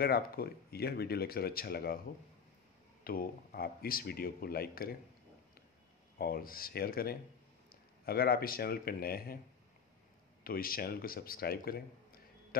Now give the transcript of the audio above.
अगर आपको यह वीडियो लेक्चर अच्छा लगा हो तो आप इस वीडियो को लाइक करें और शेयर करें। अगर आप इस चैनल पर नए हैं तो इस चैनल को सब्सक्राइब करें।